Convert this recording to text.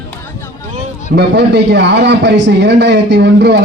இந்த போட்டிக்கு ஆறாம் பரிசு 2001.